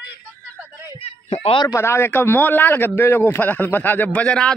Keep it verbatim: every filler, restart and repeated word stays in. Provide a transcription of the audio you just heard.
और पता एक मोह लाल गद्दे जो पता पता जब वजन।